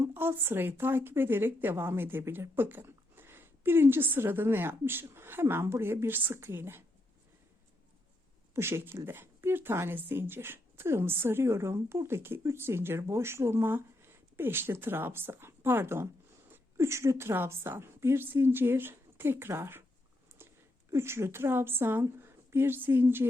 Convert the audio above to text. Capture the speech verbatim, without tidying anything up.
Alt sırayı takip ederek devam edebilir. Bakın birinci sırada ne yapmışım? Hemen buraya bir sık iğne. Bu şekilde bir tane zincir. Tığımı sarıyorum. Buradaki üç zincir boşluğuma beşli trabzan, pardon, üçlü trabzan, bir zincir, tekrar üçlü trabzan, bir zincir.